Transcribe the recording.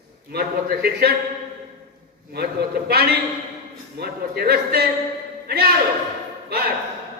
महत्वाचं शिक्षण, महत्वाचं पाणी, महत्वाचे रस्ते आणि आरोग्य, बस.